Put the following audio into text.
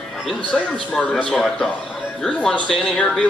I didn't say I'm smarter than you. That's what I thought. You're the one standing here.